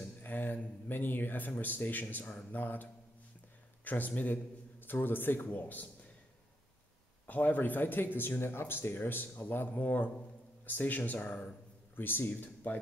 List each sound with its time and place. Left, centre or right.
0.2 s a sound: left
1.6 s a man's voice: left
7.2 s a man's voice: left
11.9 s speech: left